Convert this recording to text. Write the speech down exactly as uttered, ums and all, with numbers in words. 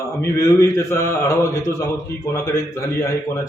आम्ही वेळोवेळी त्याचा आढावा घेतोच आहोत की कोणाकडे झाली आहे, कोणाच्या.